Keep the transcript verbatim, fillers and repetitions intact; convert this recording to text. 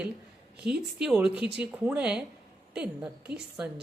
हीच ती ओळखीची खूण आहे, ते नक्की संजय.